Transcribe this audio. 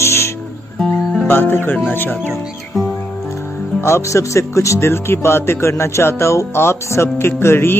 बातें करना चाहता हूँ, आप सबसे कुछ दिल की बातें करना चाहता हूँ, आप सबके करीब।